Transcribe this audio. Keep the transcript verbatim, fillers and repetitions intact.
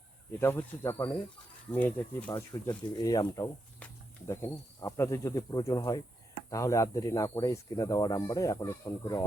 এটা হচ্ছে জাপানে মিয়াজাকি বা সূর্যের এই আমটাও দেখেন। আপনাদের যদি প্রয়োজন হয় তাহলে আর দেরি না করে স্ক্রিনে দেওয়া নাম্বারে এখনই ফোন করে।